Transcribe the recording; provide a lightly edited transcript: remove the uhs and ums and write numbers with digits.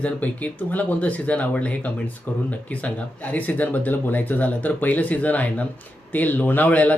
सीझनपैकी तुम्हाला कोणतं सीझन आवडलं हे कमेंट्स करून नक्की सांगा. चारही सीझनबद्दल बोलायचं झालं तर पहिलं सीझन आहे ना, ते लोणावळ्याला.